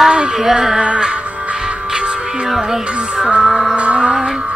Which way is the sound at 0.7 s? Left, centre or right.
Right.